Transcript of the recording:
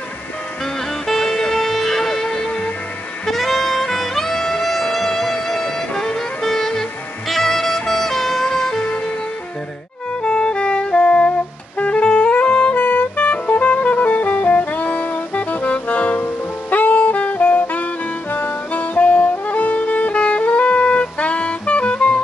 네네.